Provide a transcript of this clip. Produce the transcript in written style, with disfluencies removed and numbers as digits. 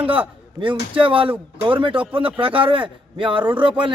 మేము ఇచ్చే వాళ్ళు గవర్నమెంట్ ఒప్పందం ప్రకారమే మేము ఆ 2 రూపాయలు.